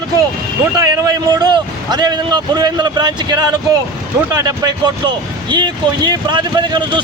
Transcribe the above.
183, అదేవిధంగా పులివెందుల బ్రాంచ్ కెనాల్కు 170 కోట్లు. ఈ ప్రాతిపదికను.